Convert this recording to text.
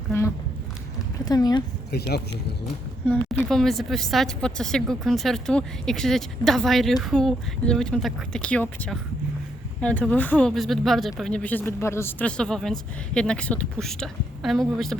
No. To tam je. No. Głupi pomysł, żeby wstać podczas jego koncertu i krzyczeć: dawaj, Rychu, i zrobić mu taki obciach. Ale to by byłoby zbyt bardzo, pewnie by się zbyt bardzo stresował, więc jednak się odpuszczę. Ale mógłby być to.